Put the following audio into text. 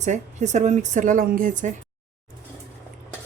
आहे. हे सर्व मिक्सरला लावून घ्यायचं आहे.